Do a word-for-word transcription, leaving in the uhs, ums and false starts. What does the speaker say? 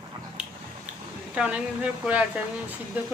এটা অনেকদিন ধরে পড়ে আছে, আমি সিদ্ধ।